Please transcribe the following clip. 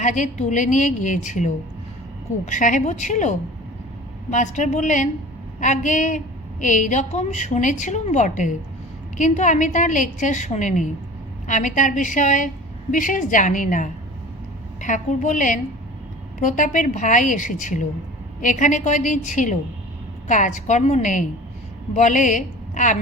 জাহাজে তুলে নিয়ে গিয়েছিল। কুক সাহেবও ছিল। মাস্টার বললেন, আগে এই রকম শুনেছিলুম বটে, কিন্তু আমি তার লেকচার শুনিনি, আমি তার বিষয়ে বিশেষ জানি না। ঠাকুর বললেন, প্রতাপের ভাই এসেছিল, এখানে কয়দিন ছিল, কাজকর্ম নেই বলে। আমি।